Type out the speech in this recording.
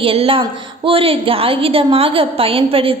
எல்லாம் ஒரு காகிதமாக பயன்படுத்தி.